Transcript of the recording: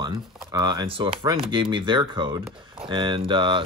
And so a friend gave me their code, and